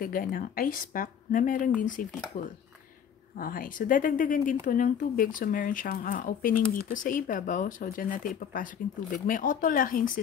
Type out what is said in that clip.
Ng ice pack na meron din si V-Kool. Okay, so dadagdagan din to ng tubig. So meron siyang opening dito sa ibabaw. So dyan natin ipapasok yung tubig. May auto-locking